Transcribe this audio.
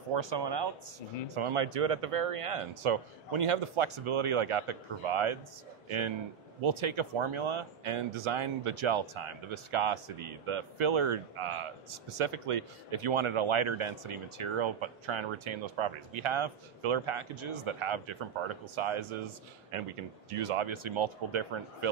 Before someone else. Someone might do it at the very end. So when you have the flexibility like EPIQ provides, we'll take a formula and design the gel time, the viscosity, the filler, specifically if you wanted a lighter density material, but trying to retain those properties. We have filler packages that have different particle sizes, and we can use obviously multiple different